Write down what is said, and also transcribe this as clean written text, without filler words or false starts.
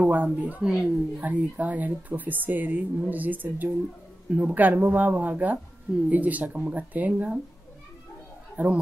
Uwa mbere ariga, yari porofeseri n'ubundi juste byo ni ubwarimu babahaga, yigishaga mu Gatenga, yari.